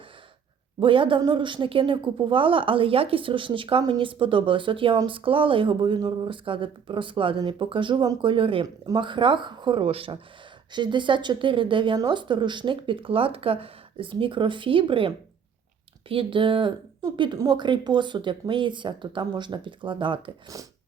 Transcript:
Бо я давно рушники не купувала, але якість рушничка мені сподобалась. От я вам склала його, бо він розкладений. Покажу вам кольори. Махра хороша. 64,90 рушник, підкладка з мікрофібри ну, під мокрий посуд, як миється, то там можна підкладати.